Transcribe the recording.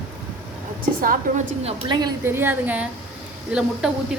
வச்சு சாப்பிட்டோம்னு வச்சுக்கோங்க, பிள்ளைங்களுக்கு தெரியாதுங்க இதில் முட்டை ஊற்றி.